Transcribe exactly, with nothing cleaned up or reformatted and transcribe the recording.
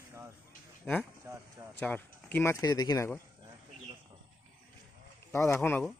হ্যাঁ, চার। কি মাছ খেয়েছে দেখি না একবার, তাও দেখো না গো।